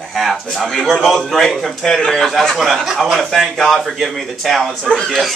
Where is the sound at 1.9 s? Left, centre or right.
Centre.